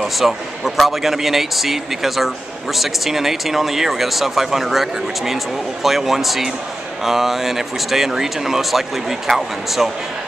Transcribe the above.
So we're probably going to be an 8 seed because we're 16-18 on the year. We got a sub 500 record, which means we'll play a 1 seed, and if we stay in region, it most likely be Calvin. So.